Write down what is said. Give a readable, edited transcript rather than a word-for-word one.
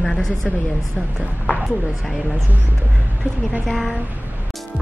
拿的是这个颜色的，住的起来也蛮舒服的，推荐给大家。